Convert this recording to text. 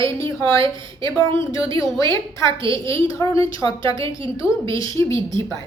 Oily হয় এবং যদি ওয়েট থাকে, এই ধরনের ছত্রাকের কিন্তু বেশি বৃদ্ধি পায়।